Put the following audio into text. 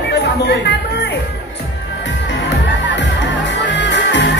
Tới 30.